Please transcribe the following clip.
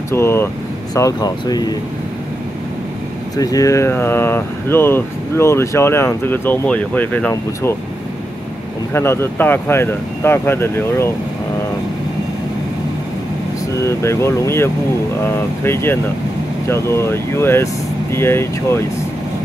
做烧烤，所以这些肉的销量这个周末也会非常不错。我们看到这大块的大块的牛肉，是美国农业部推荐的，叫做 USDA Choice。